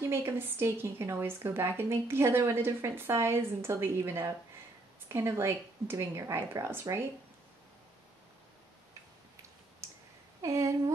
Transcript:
You make a mistake, you can always go back and make the other one a different size until they even out. It's kind of like doing your eyebrows, right? And